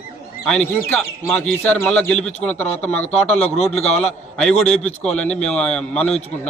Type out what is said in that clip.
ఆయనకి ఇంకా మాకు ఈసారి మళ్ళీ గెలిపించుకున్న తర్వాత మాకు తోటల్లో రోడ్లు కావాలా, అవి కూడా వేయించుకోవాలని మేము మనవించుకుంటున్నాం.